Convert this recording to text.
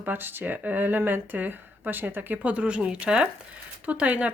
Zobaczcie, elementy właśnie takie podróżnicze. Tutaj na